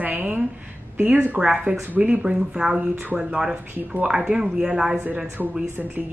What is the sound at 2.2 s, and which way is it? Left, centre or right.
Speech, centre.